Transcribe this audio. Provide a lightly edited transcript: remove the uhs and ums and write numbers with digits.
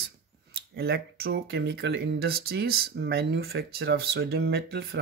Electrochemical industries, manufacture of sodium metal.